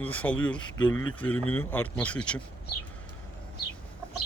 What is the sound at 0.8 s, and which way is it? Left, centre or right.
Speech, left.